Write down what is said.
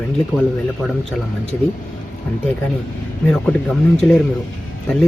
ఇంట్లోకి వాళ్ళు వెళ్ళిపోవడం చాలా మంచిది. అంతేకాని మీరు ఒకటి గమనించలేరు. మీరు తల్లి.